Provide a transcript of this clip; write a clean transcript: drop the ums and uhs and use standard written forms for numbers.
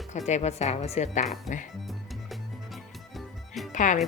เข้าใจภาษาว่าเสื้อตาบไหม ผ้ามี